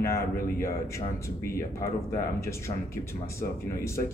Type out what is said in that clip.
Not really trying to be a part of that. I'm just trying to keep to myself. It's like.